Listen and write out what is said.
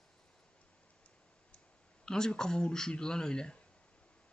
Nasıl bir kafa vuruşuydu lan öyle?